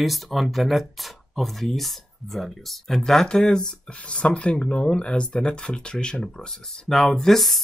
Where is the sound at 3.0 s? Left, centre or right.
Centre.